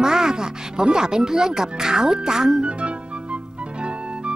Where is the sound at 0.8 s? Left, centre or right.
Right.